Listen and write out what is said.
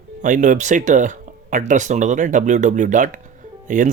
ಇನ್ನು website address ನೋಡಿದ್ರೆ ww.